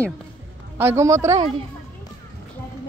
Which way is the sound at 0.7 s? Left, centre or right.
Centre.